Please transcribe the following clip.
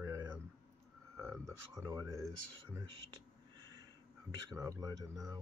3 AM and the final edit is finished. I'm just going to upload it now.